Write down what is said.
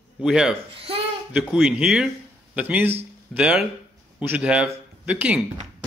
We have the queen here. That means there we should have the king.